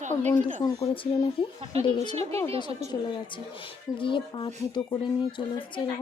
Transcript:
ওর বন্ধু ফোন করেছিল নাকি, ডেকেছিলো, তো ওদের সাথে চলে গেছে। গিয়ে পা থেঁতো করে নিয়ে চলে এসেছে। এরকম।